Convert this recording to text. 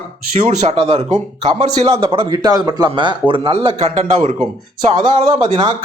Sure ஷாட்டாக தான் இருக்கும். கமர்ஷியலாக அந்த படம் ஹிட் ஆகுது மட்டும் இல்லாமல் ஒரு நல்ல கண்டென்ட்டாகவும் இருக்கும். ஸோ அதனால தான் பார்த்தீங்கன்னா